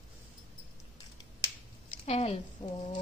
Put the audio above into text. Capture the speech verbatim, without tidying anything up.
L for.